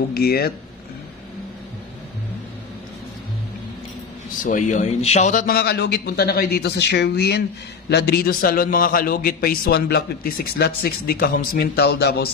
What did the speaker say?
Kalugit. So ayun. Shoutout mga kalugit, punta na kayo dito sa Sherwin Ladrido Salon mga kalugit, Phase 1, Block 56, Lot 6, Deca Homes, Mintal, Davao.